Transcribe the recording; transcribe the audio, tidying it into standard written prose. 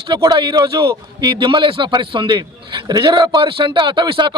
కూడా ఈరోజు ఈ దిమ్మలేసిన పరిస్థితి ఉంది. రిజర్వ్ ఫారెస్ట్ అంటే అటవీ శాఖ.